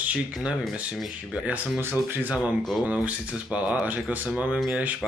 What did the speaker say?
Nevím, jestli mi chybí. Já jsem musel přijít za mamkou, ona už sice spala a řekl jsem, mami, mě je špatně.